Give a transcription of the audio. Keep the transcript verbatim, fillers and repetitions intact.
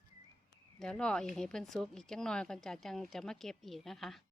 เดี๋ยวรออีกให้เพิ่นสุกอีกจักหน่อยก่อนจ้ะจังจะมาเก็บอีกนะคะ